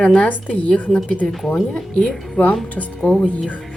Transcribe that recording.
Перенести їх на підвіконня і вам частково їх.